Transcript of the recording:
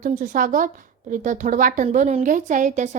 तुमचं स्वागत. तर इथं थोडं वाटण बनवून घ्यायचं आहे, त्यासाठी.